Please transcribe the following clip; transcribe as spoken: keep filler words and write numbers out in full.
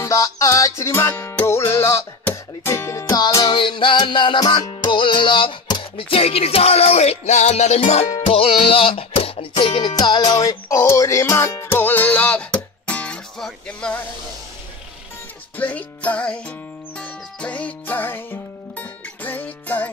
Back to the man, roll up, and he taking it all away. Nah, nah, nah, man, roll up, and he taking it all away. Nah, nah, the man, roll up, and he taking it all away. Oh, the man, roll up. Fuck the man. It's playtime. It's playtime. It's playtime.